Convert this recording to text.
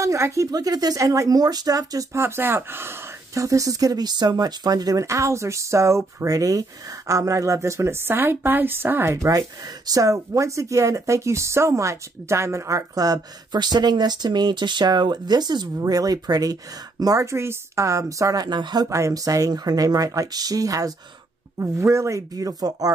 You, I keep looking at this and like more stuff just pops out. Y'all, this is going to be so much fun to do. And owls are so pretty. And I love this one. It's side by side, right? So once again, thank you so much, Diamond Art Club, for sending this to me to show. This is really pretty. Marjorie Sarnat, and I hope I am saying her name right. Like, she has really beautiful art.